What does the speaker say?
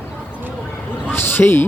সেই।